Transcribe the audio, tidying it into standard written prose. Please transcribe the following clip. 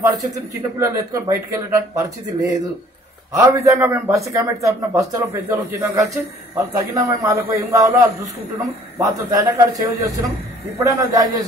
పరిస్థితిని చిన్నపిల్లలు ఎత్తుకొని బయటకు వెళ్ళడానికి పరిస్థితి లేదు. ఆ విధంగా మేము బస్సు కమిటీ తరఫున బస్సులో పెద్దలు చిన్న కలిసి వాళ్ళు తగిన మేము వాళ్ళకు ఏం కావాలో వాళ్ళు చూసుకుంటున్నాం. మాతో తగిన కాడ సేవ చేస్తున్నాం. ఇప్పుడైనా దయచేసి.